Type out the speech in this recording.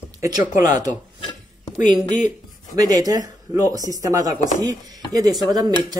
E cioccolato. Quindi, vedete, l'ho sistemata così e adesso vado a mettere.